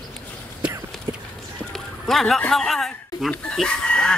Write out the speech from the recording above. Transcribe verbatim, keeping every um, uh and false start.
Ngon, ngon, ngon quá.